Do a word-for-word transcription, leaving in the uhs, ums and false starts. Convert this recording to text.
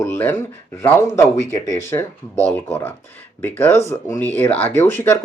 করলেন round the উইকেটে এসে বল করা, because উনি এর আগেও স্বীকার।